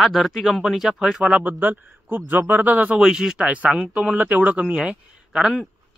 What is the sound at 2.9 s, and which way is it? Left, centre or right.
A man's voice, centre.